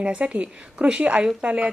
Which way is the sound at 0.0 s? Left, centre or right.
Right.